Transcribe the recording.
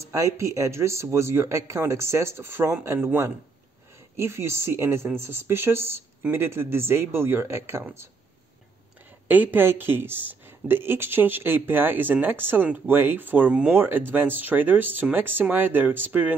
IP address was your account accessed from and when. If you see anything suspicious, immediately disable your account. API keys. The Exchange API is an excellent way for more advanced traders to maximize their experience.